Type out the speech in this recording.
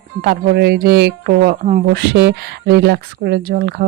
তারপরে এই যে একটু বসে রিল্যাক্স করে জল খাওয়া।